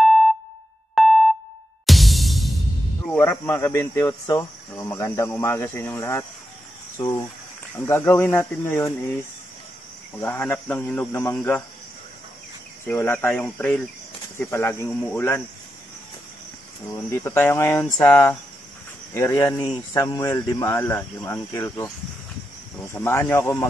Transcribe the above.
So, what up mga ka-28? So, magandang umaga sa inyong lahat. So, ang gagawin natin ngayon is maghahanap ng hinog na mangga. Kasi wala tayong trail kasi palaging umuulan. So, dito tayo ngayon sa area ni Samuel Di Maala, yung uncle ko. So, samahan niyo ako.